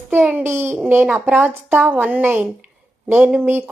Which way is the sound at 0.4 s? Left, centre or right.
Right.